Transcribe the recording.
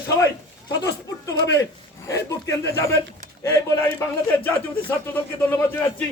সবাই স্বতঃস্ফূর্তভাবে এই ভোট কেন্দ্রে যাবেন, এই বলে আমি বাংলাদেশ জাতীয় ছাত্র দলকে ধন্যবাদ জানাচ্ছি।